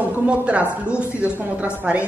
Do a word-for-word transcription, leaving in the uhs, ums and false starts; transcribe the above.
Son como traslúcidos, como transparentes.